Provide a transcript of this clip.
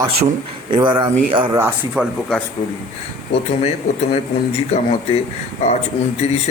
আসুন এবার আমি আর রাশিফল প্রকাশ করি। প্রথমে পঞ্জিকা মতে আজ 29শে।